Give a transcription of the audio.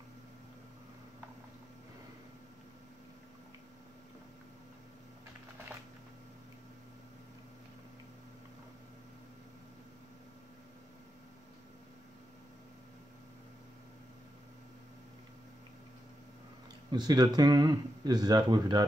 You see, the thing is that with that.